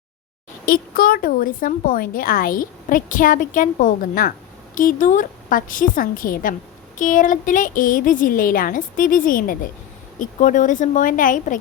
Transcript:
Eco tourism point ആയി പ്രഖ്യാപിക്കാൻ പോകുന്ന കിദൂർ പക്ഷി സങ്കേതം കേരളത്തിലെ ഏത് ജില്ലയിലാണ് സ്ഥിതി ചെയ്യുന്നത്? ഇക്കോ ടൂറിസം പോയിന്റായി.